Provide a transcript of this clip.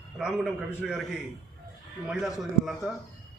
Ramagundam commissioner గారికి ఈ మహిళా సోదరులంతా.